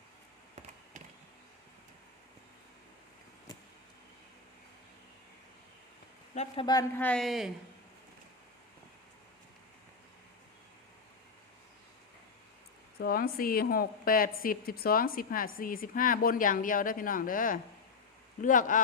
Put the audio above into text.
รัฐบาลไทย 2 4 6 8 10 12 15 45 บนอย่างเดียวเด้อพี่น้องเด้อ เลือกเอา